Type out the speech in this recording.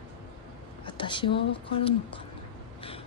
私はわかるのかな。